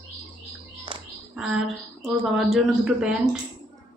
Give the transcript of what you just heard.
আর ওর বাবার জন্য দুটো প্যান্ট।